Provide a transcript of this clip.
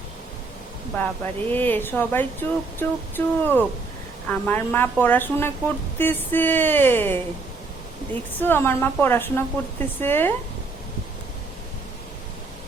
বাবারে, সবাই চুপ চুপ চুপ, আমার মা পড়াশোনা করতেছে। দেখছো, আমার মা পড়াশোনা করতেছে।